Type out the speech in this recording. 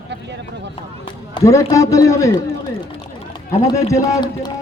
জোরে একটা হাততালি হবে। আমাদের জেলার।